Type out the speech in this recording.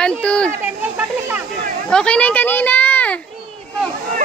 1, 2. Okay na yung kanina.